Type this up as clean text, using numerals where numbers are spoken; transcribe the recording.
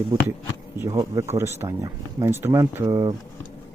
Бути його використання. На інструмент.